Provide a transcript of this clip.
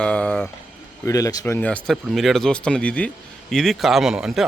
వీడియోలు ఎక్స్ప్లెయిన్ చేస్తా. ఇప్పుడు మీరు ఇక్కడ చూస్తున్నది ఇది కామన్, అంటే.